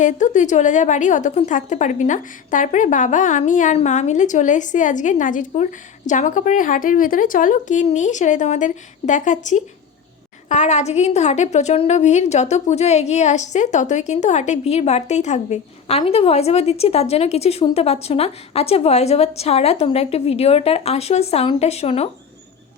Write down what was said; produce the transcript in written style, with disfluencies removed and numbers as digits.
যেহেতু তুই চলে যা বাড়ি, অতক্ষণ থাকতে পারবি না। তারপরে বাবা, আমি আর মা মিলে চলে এসেছি আজকে নাজিরপুর জামা কাপড়ের হাটের ভেতরে। চলো কি নিই সেটাই তোমাদের দেখাচ্ছি। আর আজকে কিন্তু হাটে প্রচণ্ড ভিড়, যত পুজো এগিয়ে আসছে ততই কিন্তু হাটে ভিড় বাড়তেই থাকবে। আমি তো ভয়েস ওভার দিচ্ছি, তার জন্য কিছু শুনতে পাচ্ছ না। আচ্ছা, ভয়েস ওভার ছাড়া তোমরা একটু ভিডিওটার আসল সাউন্ডটা শোনো।